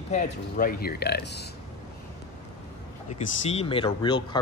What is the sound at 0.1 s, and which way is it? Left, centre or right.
Speech, left.